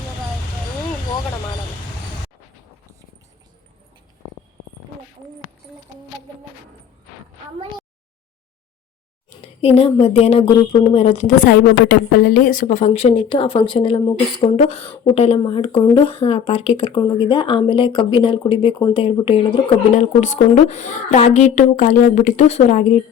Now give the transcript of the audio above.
ಹೋಗೋಣ, ಮಾಡೋಣ. ಇನ್ನು ಮಧ್ಯಾಹ್ನ ಗುರು ಪೂರ್ಣಿಮೆ ಇರೋದ್ರಿಂದ ಸಾಯಿಬಾಬಾ ಟೆಂಪಲಲ್ಲಿ ಸ್ವಲ್ಪ ಫಂಕ್ಷನ್ ಇತ್ತು. ಆ ಫಂಕ್ಷನ್ ಎಲ್ಲ ಮುಗಿಸ್ಕೊಂಡು, ಊಟ ಎಲ್ಲ ಮಾಡಿಕೊಂಡು ಪಾರ್ಕಿಗೆ ಕರ್ಕೊಂಡು ಹೋಗಿದ್ದೆ. ಆಮೇಲೆ ಕಬ್ಬಿನ ಹಾಲು ಕುಡಿಬೇಕು ಅಂತ ಹೇಳ್ಬಿಟ್ಟು ಹೇಳಿದ್ರು. ಕಬ್ಬಿನ ಹಾಲು ಕುಡಿಸ್ಕೊಂಡು, ರಾಗಿ ಹಿಟ್ಟು ಖಾಲಿ ಆಗಿಬಿಟ್ಟಿತ್ತು. ಸೊ ರಾಗಿ ಹಿಟ್ಟು.